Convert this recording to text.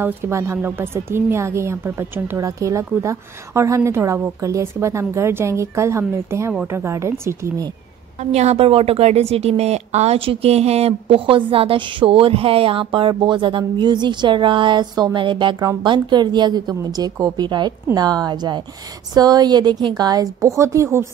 उसके बाद हम लोग बसतीन में आ गए। यहाँ पर बच्चों ने थोड़ा खेला कूदा और हमने थोड़ा वॉक कर लिया। इसके बाद हम घर जाएंगे। कल हम मिलते हैं water garden city में। हम यहाँ पर water garden city में आ चुके हैं। बहुत ज़्यादा शोर है यहाँ पर, बहुत ज़्यादा म्यूज़िक चल रहा है। सो मैंने बैकग्राउंड बंद कर दिया क्योंकि मुझे कॉपीराइट ना आ जाए। सो ये देखें गाइस, बहुत ही खूबसूरत।